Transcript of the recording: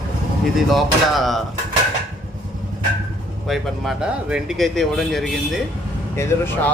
ఇది లోపల వైపు అన్నమాట. రెంట్కి అయితే ఇవ్వడం జరిగింది. ఎదురు షాప్.